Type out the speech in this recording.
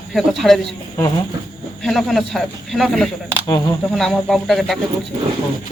ফের তো ছাড়ে দিয়েছিল। ফেন কেন চলে না? তখন আমার বাবুটাকে ডাকে বলছে।